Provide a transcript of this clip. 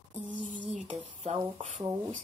easy the Velcros.